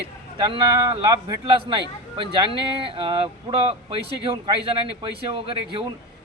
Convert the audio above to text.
त्यांना लाभ भेटलाच नाही. पण ज्यांनी पुढं पैसे घेऊन, काही जणांनी पैसे वगैरे घेऊन.